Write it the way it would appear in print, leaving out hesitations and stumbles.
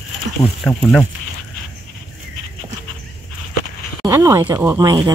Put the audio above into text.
พุ่น ทางพุ่นนำ อันหน่อยก็ออกใหม่จ้ะ